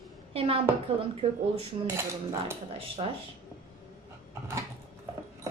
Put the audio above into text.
Hemen bakalım kök oluşumu ne durumda arkadaşlar.